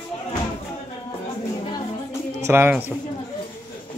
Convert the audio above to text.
Sir.